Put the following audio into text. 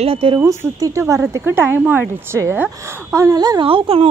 எல்லா தெருவும் சுற்றிட்டு வர்றதுக்கு டைம் ஆகிடுச்சு. அதனால் ராகு காலம்.